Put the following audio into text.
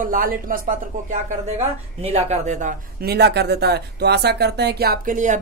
लाल litmus पत्र को क्या कर देगा, नीला कर देता है। तो आशा करते हैं कि आपके लिए।